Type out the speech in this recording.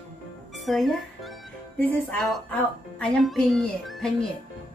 So yeah, this is our ayam penyet.